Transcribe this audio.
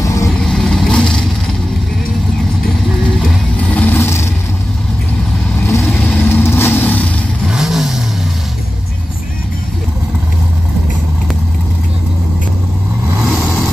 (no speech)